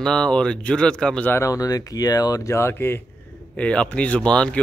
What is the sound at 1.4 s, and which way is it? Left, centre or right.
Speech, left.